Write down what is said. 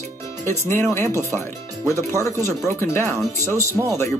It's nano-amplified, where the particles are broken down so small that your